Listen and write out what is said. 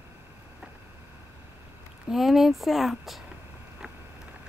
And it's out.